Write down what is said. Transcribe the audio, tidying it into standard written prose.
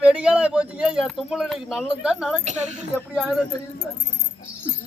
வெடிகாலாய் போச்சுங்க. என் தும்மல் எனக்கு நல்லதுதான் நடக்கு நடக்குது, எப்படி ஆகுதோ தெரியல சார்.